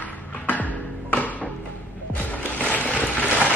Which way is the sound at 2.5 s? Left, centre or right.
Left.